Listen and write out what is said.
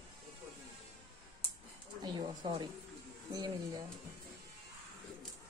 അയ്യോ സോറി, വീണില്ല.